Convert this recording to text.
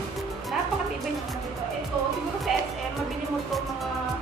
Napakatibay ng unan nito. Ito, siguro sa SM, mabili mo to mga